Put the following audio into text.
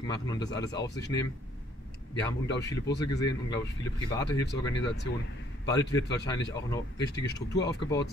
Machen und das alles auf sich nehmen. Wir haben unglaublich viele Busse gesehen, unglaublich viele private Hilfsorganisationen. Bald wird wahrscheinlich auch noch richtige Struktur aufgebaut.